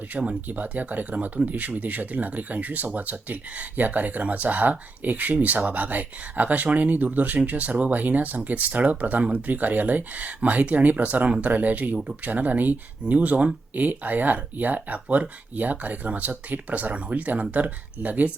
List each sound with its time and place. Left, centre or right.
0.1 s speech: right